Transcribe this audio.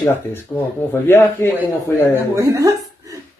Llegaste? ¿Cómo fue el viaje? ¿Cómo fue Buenas, buenas.